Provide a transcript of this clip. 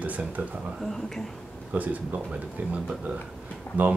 The center part, Oh, okay. Because it's blocked by the pigment, but the normal.